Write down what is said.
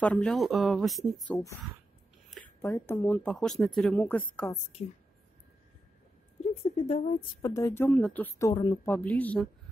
Оформлял Васнецов. Поэтому он похож на теремок из сказки. В принципе, давайте подойдем на ту сторону поближе.